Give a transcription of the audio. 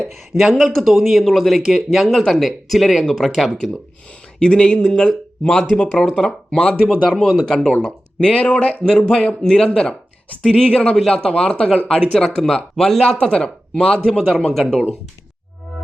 ഞങ്ങൾക്ക് തോന്നി എന്നുള്ള നിലയ്ക്ക് ഞങ്ങൾ തന്നെ ചിലരെ അങ്ങ് പ്രഖ്യാപിക്കുന്നു. ഇതിനെയും നിങ്ങൾ മാധ്യമപ്രവർത്തനം, മാധ്യമധർമ്മമെന്ന് കണ്ടോളണം. നേരോടെ, നിർഭയം, നിരന്തരം സ്ഥിരീകരണമില്ലാത്ത വാർത്തകൾ അടിച്ചിറക്കുന്ന വല്ലാത്ത തരം മാധ്യമധർമ്മം കണ്ടോളൂ.